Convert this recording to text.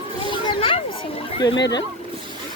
Beni gömer misiniz? Gömerim.